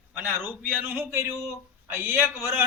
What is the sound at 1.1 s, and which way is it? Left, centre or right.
Speech, right.